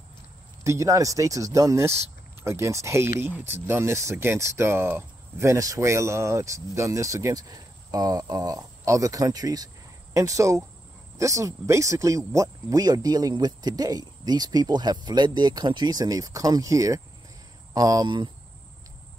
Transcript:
The United States has done this against Haiti. It's done this against Venezuela. It's done this against other countries. And so this is basically what we are dealing with today. These people have fled their countries and they've come here.